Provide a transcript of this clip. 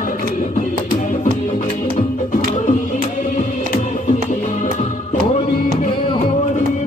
होरी रे होरी।